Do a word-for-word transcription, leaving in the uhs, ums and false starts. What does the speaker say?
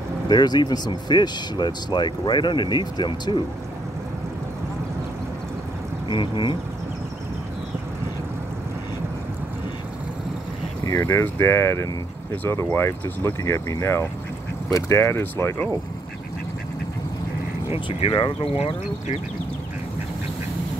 There's even some fish that's like right underneath them too. Mm-hmm. Here, there's Dad and his other wife just looking at me now. But Dad is like, oh, wants to get out of the water? Okay.